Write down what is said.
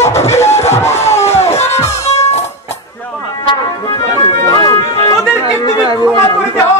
ফিরিয়ে দেবো। ওদেরকে তুমি ক্ষমা করে দাও।